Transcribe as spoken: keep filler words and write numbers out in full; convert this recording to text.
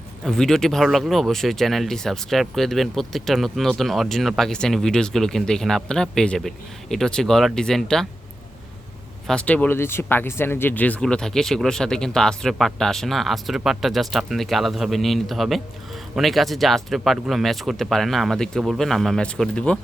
ভিডিওটি ভালো লাগলে অবশ্যই চ্যানেলটি সাবস্ক্রাইব করে দেবেন। প্রত্যেকটা নতুন নতুন অরিজিনাল পাকিস্তানি ভিডিওসগুলো কিন্তু এখানে আপনারা পেয়ে যাবেন। এটা হচ্ছে গলার ডিজাইনটা। ফার্স্টে বলে দিচ্ছি, পাকিস্তানের যে ড্রেসগুলো থাকে সেগুলোর সাথে কিন্তু আশ্রয় পাটটা আসে না। আশ্রয় পাটটা জাস্ট আপনাদেরকে আলাদাভাবে নিয়ে নিতে হবে। অনেক আছে যে আশ্রয় পাটগুলো ম্যাচ করতে পারে না, আমাদেরকে বলবেন, আমরা ম্যাচ করে দিব।